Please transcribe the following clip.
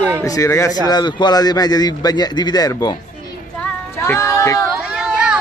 Questi ragazzi della scuola di media di Viterbo. Ciao.